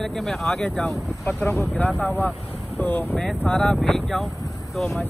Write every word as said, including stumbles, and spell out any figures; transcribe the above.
कि मैं आगे जाऊं पत्थरों को गिराता हुआ, तो मैं सारा भीग जाऊं। तो।